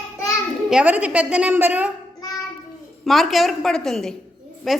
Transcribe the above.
ఎవరిది పెద్ద number? Mark ఎవరికి పడుతుంది?